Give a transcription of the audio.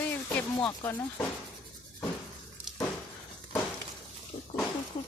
เก็บหมวกก่อนนะ